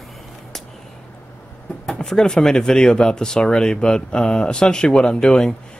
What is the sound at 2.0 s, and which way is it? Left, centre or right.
Speech, centre.